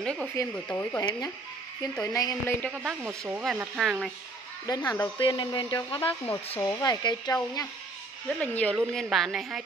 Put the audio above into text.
Nước vào phiên buổi tối của em nhé. Phiên tối nay em lên cho các bác một số vài mặt hàng này. Đơn hàng đầu tiên em lên cho các bác một số vài cây trâu nhá. Rất là nhiều luôn, nguyên bản này.